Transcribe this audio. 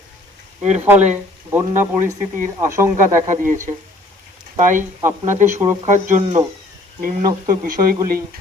এর ফলে বন্যা পরিস্থিতির আশঙ্কা দেখা দিয়েছে। তাই আপনাদের সুরক্ষার জন্য নিম্নোক্ত বিষয়গুলি।